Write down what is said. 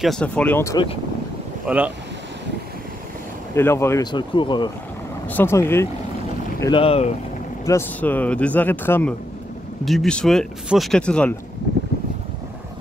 Casse à Forlì en truc. Voilà. Et là, on va arriver sur le cours Saint-André. Et là, place des arrêts de tram du Busway Foch Cathédrale.